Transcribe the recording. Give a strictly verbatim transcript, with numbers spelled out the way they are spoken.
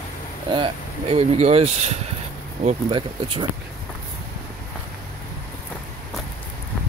Alright, bear with me guys. Walking back up the track.